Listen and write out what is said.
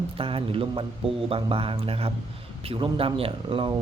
ตาลหรือรมมันปูบางๆนะครับ ผิวรมดำเนี่ยเรา